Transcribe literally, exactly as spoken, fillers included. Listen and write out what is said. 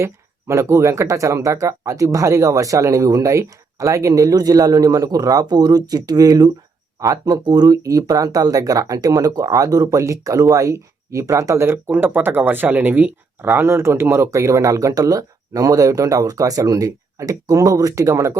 మనకు వెంకటాచలం దాకా అతి భారీగా వర్షాలు అనేవి ఉన్నాయి. అలాగే నెల్లూరు జిల్లాలోని మనకు రాపూరు, చిట్వేలు, ఆత్మకూరు ఈ ప్రాంతాల దగ్గర, అంటే మనకు ఆదూరుపల్లి, కలువాయి ఈ ప్రాంతాల దగ్గర కుండపోతగా వర్షాలు అనేవి రానున్నటువంటి మరొక ఇరవై నాలుగు గంటల్లో నమోదయ్యేటువంటి అవకాశాలు ఉంది. అంటే కుంభవృష్టిగా మనకు.